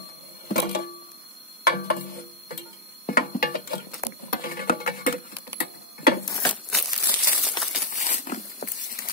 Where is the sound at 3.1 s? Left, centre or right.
Left.